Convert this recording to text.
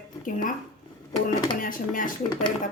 किंवा पूर्णपणे अशा मॅश होईपर्यंत.